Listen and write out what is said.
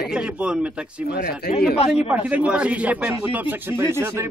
Λοιπόν, μεταξύ μας. Δεν υπάρχει, δεν υπάρχει. Βασίλης είπε που το ψάξε περισσότερο.